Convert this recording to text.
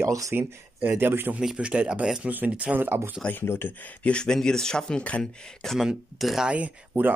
Aussehen. Die habe ich noch nicht bestellt, aber erst müssen wir die 200 Abos erreichen, Leute. Wenn wir das schaffen, kann man drei oder